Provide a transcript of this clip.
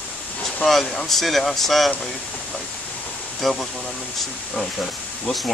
It's probably, I'm silly outside, but it like doubles when I'm in the suit. Okay. What's one?